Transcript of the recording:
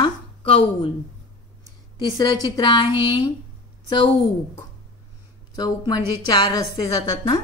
कौल. तिसरं चित्र आहे चौक. चौक म्हणजे चार रस्ते जातात ना.